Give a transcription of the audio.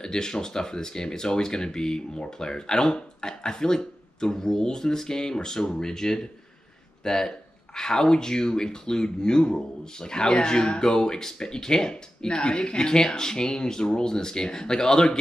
Additional stuff for this game, it's always going to be more players. I feel like the rules in this game are so rigid that how would you include new rules? Like, how would you go expand? You can't. No, you can't. You can't change the rules in this game. Yeah. Like other